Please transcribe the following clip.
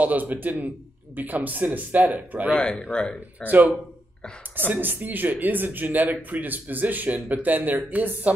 Those, but didn't become synesthetic, right? Right. So synesthesia is a genetic predisposition, but then there is some